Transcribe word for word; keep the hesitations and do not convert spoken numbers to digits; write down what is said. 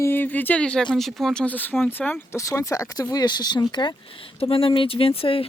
Wiedzieli, że jak oni się połączą ze słońcem, to słońce aktywuje szyszynkę, to będą mieć więcej.